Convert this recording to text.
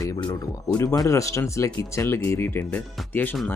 ടേബിളിലോട്ട് പോകാം. ഒരുപാട് റെസ്റ്റോറൻറ്റ്സിലെ കിച്ചണിൽ കയറിയിട്ടുണ്ട്. അത്യാവശ്യം.